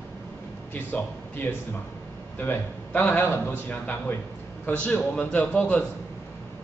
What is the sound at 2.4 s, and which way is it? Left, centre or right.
A man's voice, left.